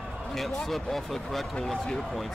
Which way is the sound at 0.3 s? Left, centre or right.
Centre.